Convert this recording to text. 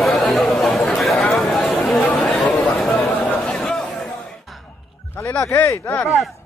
Sekali lagi dan.